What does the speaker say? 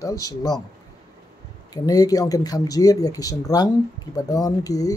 Shillong. Kane ki ong kin kham jied ïa ki shynrang kiba don ki.